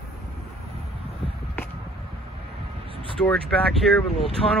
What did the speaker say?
Some storage back here with a little tonneau.